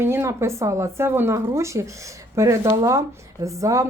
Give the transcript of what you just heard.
Мені написала, це вона гроші передала за.